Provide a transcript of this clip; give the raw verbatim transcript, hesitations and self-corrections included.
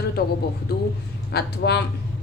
ತೊಗೋಬಹುದು ಅಥವಾ.